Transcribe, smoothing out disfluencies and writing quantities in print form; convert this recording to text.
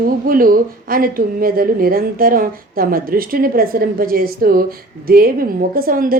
చూపులు అని తుమ్మెదలు నిరంతరం తమ దృష్టిని ప్రసరింపజేస్తూ దేవి ముఖ సౌందర్య.